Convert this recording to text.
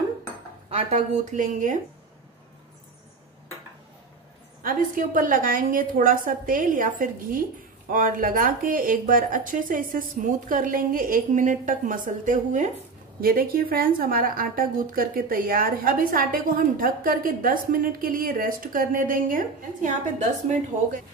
आटा गूंथ लेंगे। अब इसके ऊपर लगाएंगे थोड़ा सा तेल या फिर घी और लगा के एक बार अच्छे से इसे स्मूथ कर लेंगे 1 मिनट तक मसलते हुए। ये देखिए फ्रेंड्स, हमारा आटा गूंथ करके तैयार है। अब इस आटे को हम ढक करके 10 मिनट के लिए रेस्ट करने देंगे। फ्रेंड्स, यहाँ पे 10 मिनट हो गए।